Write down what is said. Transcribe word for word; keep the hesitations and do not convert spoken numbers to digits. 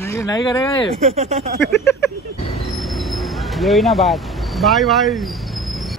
नहीं करेगा ये। ये हुई ना बात। भाई भाई।